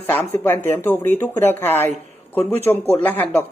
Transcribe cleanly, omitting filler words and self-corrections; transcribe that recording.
30 วันแถมโทรฟรีทุกเครือข่าย คุณผู้ชมกดรหัสดอก